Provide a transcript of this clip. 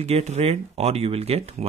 Get red or you will get white.